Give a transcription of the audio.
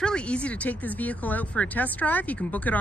It's really easy to take this vehicle out for a test drive. You can book it